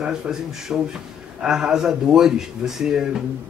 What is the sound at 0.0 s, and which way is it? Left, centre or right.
A man's voice, centre.